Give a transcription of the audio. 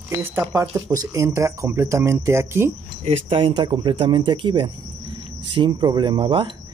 Esta parte pues entra completamente aquí. Esta entra completamente aquí, ven, sin problema, ¿va?